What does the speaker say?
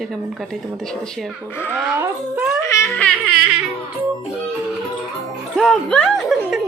কেমন কাটে তোমাদের সাথে শেয়ার করবো। বাবা।